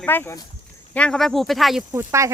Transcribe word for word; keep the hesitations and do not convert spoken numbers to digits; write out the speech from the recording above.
ไป ย่างเข้าไปผูไปถ่ายอยู่ผูป้าย.